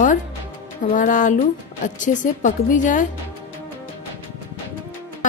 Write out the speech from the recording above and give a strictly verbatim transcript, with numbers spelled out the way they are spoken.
और हमारा आलू अच्छे से पक भी जाए।